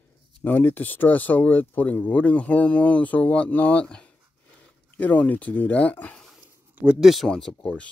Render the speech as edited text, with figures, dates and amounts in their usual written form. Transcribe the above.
No need to stress over it, putting rooting hormones or whatnot. You don't need to do that. With this ones, of course.